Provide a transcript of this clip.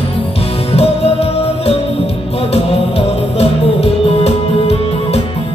화가 나면 화가 난다고.